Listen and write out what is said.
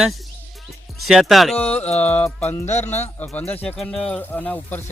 47. તો 15 સેકન્ડ આના ઉપર.